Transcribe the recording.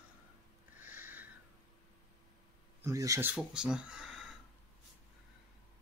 Immer dieser scheiß Fokus, ne?